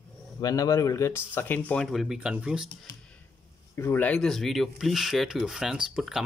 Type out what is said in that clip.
Whenever you will get second point will be confused. If you like this video, please share to your friends, put comment.